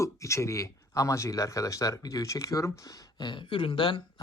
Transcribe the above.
İçeriği amacıyla arkadaşlar videoyu çekiyorum. Üründen.